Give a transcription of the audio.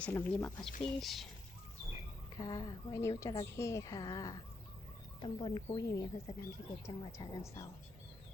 สนมยิ้มอพาฟิช ค่ะห้วยนิ้วจระเข้ค่ะ ตำบลคูหยีอำเภอสนามชัยเขตจังหวัดฉะเชิงเทรา